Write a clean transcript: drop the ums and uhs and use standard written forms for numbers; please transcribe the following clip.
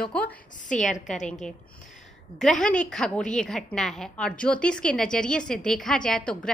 को शेयर करेंगे। ग्रहण एक खगोलीय घटना है और ज्योतिष के नज़रिए से देखा जाए तो